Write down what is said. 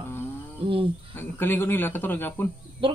Ang kaligo nila kato ra gapon. Tur.